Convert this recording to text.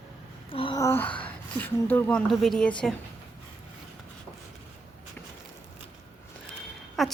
আহ, কি সুন্দর গন্ধ বেরিয়েছে।